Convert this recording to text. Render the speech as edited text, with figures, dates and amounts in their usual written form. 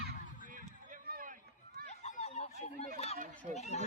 Он вообще не может ничего.